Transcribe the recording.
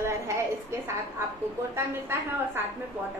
Colour है। इसके साथ आपको कुर्ता मिलता है और साथ में बॉटम।